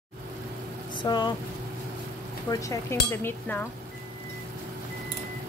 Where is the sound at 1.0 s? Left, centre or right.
Centre.